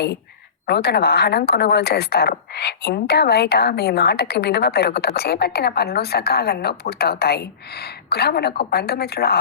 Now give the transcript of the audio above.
నూతన వాహనం కొనుగోలు చేస్తారు. ఇంట బయట మీ మాటకి విలువ పెరుగుతుంది. చేపట్టిన పనులు సకాలంలో పూర్తవుతాయి. గృహమునకు బంధుమిత్రుల.